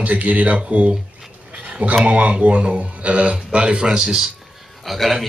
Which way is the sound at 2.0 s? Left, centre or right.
Right.